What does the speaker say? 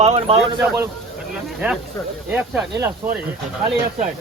52, 52 રૂપિયા બોલ. હે, 61, એટલે સોરી, ખાલી 61.